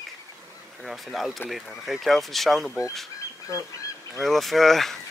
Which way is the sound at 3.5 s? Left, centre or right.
Left.